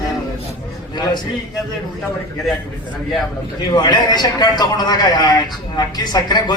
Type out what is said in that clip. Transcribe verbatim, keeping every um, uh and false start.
ಎಲ್ಲ ನೀವು ಹಳೆ ರೇಷನ್ ಕಾರ್ಡ್ ತಗೊಂಡೋದಾಗ ಆ, ಅಕ್ಕಿ, ಸಕ್ಕರೆ.